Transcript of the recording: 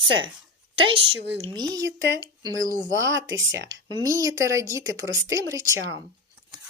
Це те, що ви вмієте милуватися, вмієте радіти простим речам.